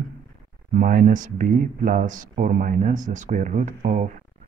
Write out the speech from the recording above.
Minus b plus or minus the square root of